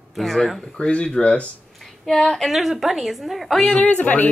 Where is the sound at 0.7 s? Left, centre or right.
Left.